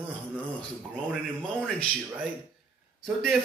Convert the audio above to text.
No, some groaning and moaning shit, right? So therefore,